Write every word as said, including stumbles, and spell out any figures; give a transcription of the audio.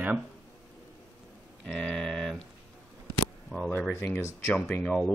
Amp, and well, everything is jumping all